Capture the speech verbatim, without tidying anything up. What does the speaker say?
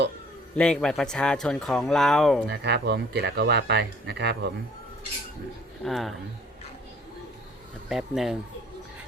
เลขบัตรประชาชนของเรา นะครับผมกี่หลักก็ว่าไปนะครับผม อ่า แป๊บหนึ่ง